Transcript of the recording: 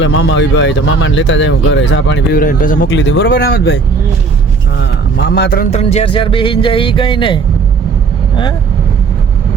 મામા આવી ભાઈ, તો મામાને લેતા જાય હું ઘરે, ચા પાણી પીવડાવીને પછી મોકલી દઉં, બરોબર ને અહમદભાઈ? હા, મામા ત્રણ ત્રણ ચાર ચાર બેહીને જાય એ કઈ નહીં. હે.